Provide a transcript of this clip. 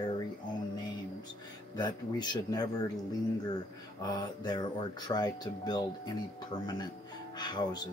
Very own names, that we should never linger there or try to build any permanent houses.